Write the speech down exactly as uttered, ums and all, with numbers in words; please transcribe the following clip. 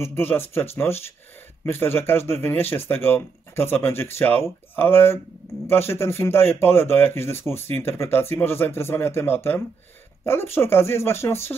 Duża sprzeczność. Myślę, że każdy wyniesie z tego to, co będzie chciał, ale właśnie ten film daje pole do jakiejś dyskusji, interpretacji, może zainteresowania tematem, ale przy okazji jest właśnie ostrzeżeniem.